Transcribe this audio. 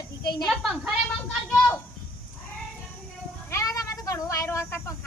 કઈ નહીં. પંખાને બંધ કરજો. ના, ના, તો ઘણો વાયરો હતા પંખા.